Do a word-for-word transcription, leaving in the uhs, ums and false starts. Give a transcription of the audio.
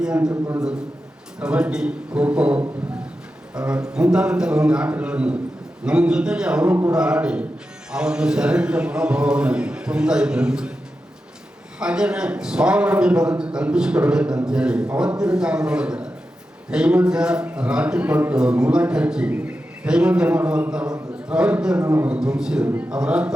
ಅಂತ ತಿಳ್ಕೊಂಡು ಕಬಡ್ಡಿ, ಖೋ ಖೋ ಆ, ಮುಂತಾದ ಕೆಲವೊಂದು ಆಟಗಳನ್ನು ನಮ್ಮ ಜೊತೆಗೆ ಅವರು ಕೂಡ ಆಡಿ ಆ ಒಂದು ಶಾರೀರಿಕ ಮನೋಭಾವವನ್ನು ತುಂಬ್ತಾ ಇದ್ದರು. ಹಾಗೇನೆ ಸ್ವಾವಲಂಬಿ ಬದುಕು ಕಲ್ಪಿಸಿಕೊಡ್ಬೇಕಂತ ಹೇಳಿ ಅವತ್ತಿನ ಕಾಲದೊಳಗೆ ಕೈಮಗ್ಗ ರಾಟಿ ಕೊಟ್ಟು ನೂಲಕ್ಕೆ ಹಚ್ಚಿ ಕೈಮಗ್ಗ ಮಾಡುವಂಥ ಒಂದು ಪ್ರವೃತ್ತಿಯನ್ನು ನಮಗೆ ತುಂಬಿಸಿದರು. ಅದರ ಅರ್ಥ.